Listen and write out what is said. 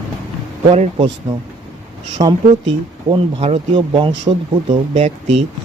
পরের প্রশ্ন, সম্প্রতি কোন ভারতীয় বংশোদ্ভূত ব্যক্তি